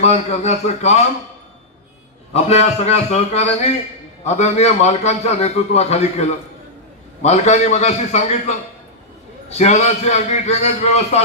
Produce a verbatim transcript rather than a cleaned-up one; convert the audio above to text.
निर्माण करण्याचं काम आपल्या या सगळ्या सहकाऱ्यांनी आदरणीय मालकांच्या नेतृत्वाखाली केलं. मालकांनी मगाशी सांगितलं, शहराची अगदी ड्रेनेज व्यवस्था.